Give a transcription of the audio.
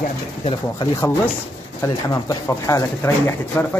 قاعد بيحكي تليفون، خليه يخلص، خلي الحمام تحفظ حالها، تتريح، تتفرفش.